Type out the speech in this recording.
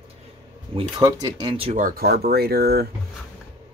We've hooked it into our carburetor.